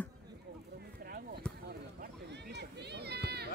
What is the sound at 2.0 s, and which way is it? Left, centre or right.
Run, right.